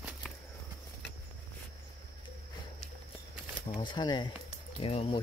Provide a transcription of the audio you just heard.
산에 뭐.